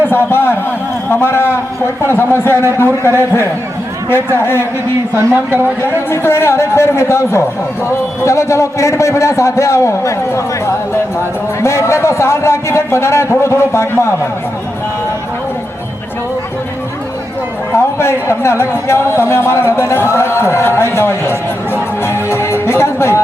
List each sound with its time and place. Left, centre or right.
0.1 s a man's voice: left
5.3 s a man's voice: right
5.8 s a man's voice: left
18.0 s a man's voice: left
22.0 s music: left